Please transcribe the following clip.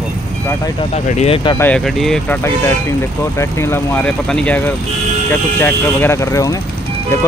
टाटा ही टाटा खड़ी है, एक टाटा है खड़ी है, एक टाटा की टेस्टिंग देखो, टेस्टिंग लगा रहे, पता नहीं क्या कुछ चेक वगैरह कर रहे होंगे। देखो।